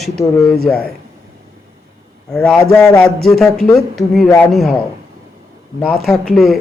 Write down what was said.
রয়ে যায়। রাজা রাজ্যে থাকলে তুমি রানী হও, না থাকলে।